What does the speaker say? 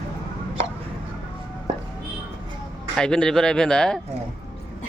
అయిపోయింది, రిపేర్ అయిపోయిందా?